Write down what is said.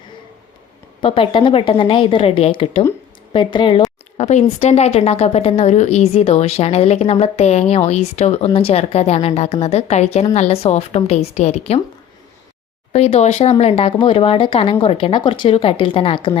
അപ്പോൾ പെട്ടെന്ന് പെട്ടെന്ന് തന്നെ ഇത് റെഡിയായി കിട്ടും. അപ്പോൾ ഇത്രയേ ഉള്ളൂ. അപ്പോൾ ഇൻസ്റ്റൻ്റായിട്ട് ഉണ്ടാക്കാൻ പറ്റുന്ന ഒരു ഈസി ദോശയാണ്. ഇതിലേക്ക് നമ്മൾ തേങ്ങയോ ഈസ്റ്റോ ഒന്നും ചേർക്കാതെയാണ് ഉണ്ടാക്കുന്നത്. കഴിക്കാനും നല്ല സോഫ്റ്റും ടേസ്റ്റി ആയിരിക്കും. അപ്പോൾ ഈ ദോശ നമ്മൾ ഉണ്ടാക്കുമ്പോൾ ഒരുപാട് കനം കുറയ്ക്കേണ്ട, കുറച്ചൊരു കട്ടിയിൽ തന്നെ ആക്കുന്നത്.